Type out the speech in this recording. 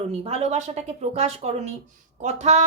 ভালোবাসাটাকে প্রকাশ করনি, কথা।